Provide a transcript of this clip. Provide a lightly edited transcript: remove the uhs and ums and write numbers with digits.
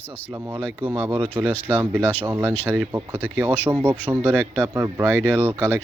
আসসালামু আলাইকুম, আবারও চলে আসলাম বিলাস অনলাইন শাড়ির পক্ষ থেকে। অসম্ভব সুন্দর একটা আপনার ব্রাইডাল কালেকশন।